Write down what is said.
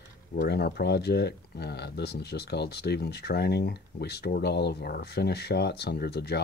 We're in our project. This one's just called Steven's Training. We stored all of our finished shots under the job.